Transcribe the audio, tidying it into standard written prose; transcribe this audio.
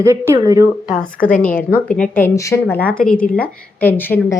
ഗട്ടിയുള്ളൊരു task തന്നെയായിരുന്നു. പിന്നെ tension, വല്ലാത്ത രീതിയിലുള്ള ടെൻഷൻ ഉണ്ടായിരുന്നു.